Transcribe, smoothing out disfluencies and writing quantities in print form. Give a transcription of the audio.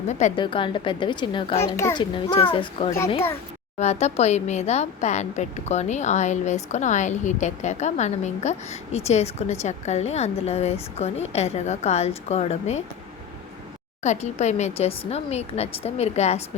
పెద్దవి కావాలంటే పెద్దవి, చిన్నవి కావాలంటే చిన్నవి చేసేసుకోవడమే. తర్వాత పొయ్యి మీద ప్యాన్ పెట్టుకొని ఆయిల్ వేసుకొని, ఆయిల్ హీట్ ఎక్కాక మనం ఇంకా ఈ చేసుకున్న చెక్కల్ని అందులో వేసుకొని ఎర్రగా కాల్చుకోవడమే. కట్టెల పొయ్యి మీద చేస్తున్నాం. మీకు నచ్చితే మీరు గ్యాస్ మీద.